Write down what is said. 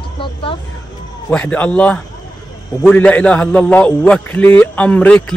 تتنظف. وحدي الله وقولي لا اله الا الله ووكلي أمرك.